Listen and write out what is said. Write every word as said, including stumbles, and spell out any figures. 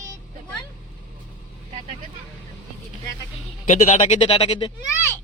કહી દે ટાટા, કહી દે ટાટા, કહી દે.